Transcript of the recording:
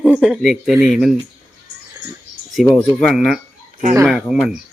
เลขตัวนี้มันสิเว้าสู่ฟังนะที่มาของมัน